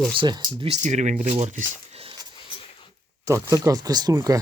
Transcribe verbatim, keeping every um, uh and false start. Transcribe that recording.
Все, двісті гривень буде вартість. Так, така каструлька.